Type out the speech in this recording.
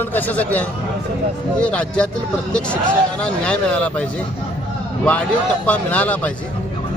कशासाठी आहे? की राज्यातील प्रत्येक शिक्षकांना न्याय मिळाला पाहिजे, वाढीव टप्पा मिळाला पाहिजे.